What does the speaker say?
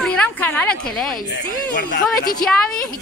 Aprirà un canale anche lei. Sì. Come ti chiami? Mi